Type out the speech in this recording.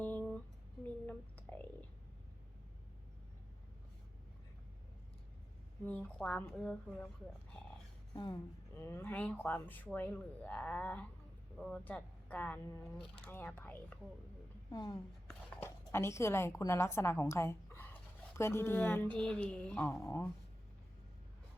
ง มีน้ำใจ มีความเอื้อเฟื้อเผื่อแผ่ อืม ให้ความช่วยเหลือ รู้จักการให้อภัยผู้อื่น อืม อันนี้คืออะไรคุณลักษณะของใคร เพื่อนที่ดี เพื่อนที่ดี อ๋อ